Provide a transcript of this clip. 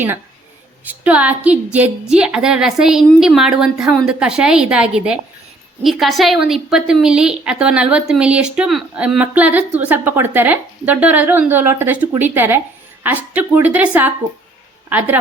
ಇಷ್ಟು ಹಾಕಿ ಜಜ್ಜಿ ಅದರ ರಸ ಹಿಂಡಿ ಮಾಡುವಂತಹ ಒಂದು ಕಷಾಯ ಇದಾಗಿದೆ. ಈ ಕಷಾಯ ಒಂದು 20 ಮಿಲಿ ಅಥವಾ 40 ಮಿಲಿಯಷ್ಟು ಮಕ್ಕಳಾದರೆ ಸ್ವಲ್ಪ ಕೊಡ್ತಾರೆ, ದೊಡ್ಡವರಾದರೆ ಒಂದು ಲೋಟದಷ್ಟು ಕುಡಿತಾರೆ. ಅಷ್ಟು ಕುಡಿದ್ರೆ ಸಾಕು. ಅದರ.